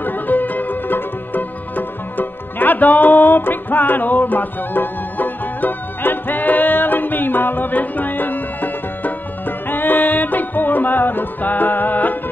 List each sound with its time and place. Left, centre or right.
0.0 s music: left